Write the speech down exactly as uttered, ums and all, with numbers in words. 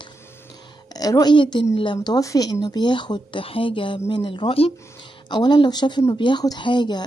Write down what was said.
رؤية المتوفي انه بياخد حاجة من الرائي، اولا لو شاف انه بياخد حاجة.